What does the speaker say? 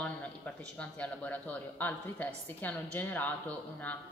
I partecipanti al laboratorio altri testi che hanno generato una